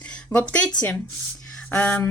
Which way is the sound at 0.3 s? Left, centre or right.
Centre.